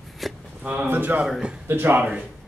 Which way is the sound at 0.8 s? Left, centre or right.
Right.